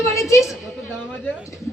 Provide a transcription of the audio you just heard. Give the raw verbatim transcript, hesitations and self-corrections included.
বলেছিস?